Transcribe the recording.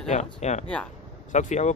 Ja. Zou het voor jou ook